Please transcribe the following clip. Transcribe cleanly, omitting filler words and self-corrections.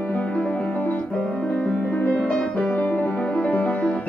(no speech)